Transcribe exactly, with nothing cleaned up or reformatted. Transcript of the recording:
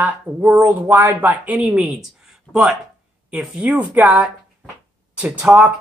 Not worldwide by any means. But if you've got to talk